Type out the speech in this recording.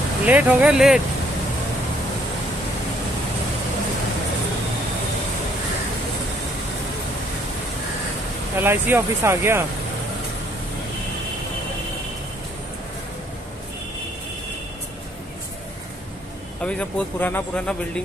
Late हो गए, late. LIC office आ गया। अभी सब बहुत पुराना पुराना बिल्डिंग।